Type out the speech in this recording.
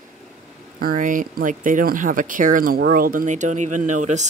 All right, like they don't have a care in the world and they don't even notice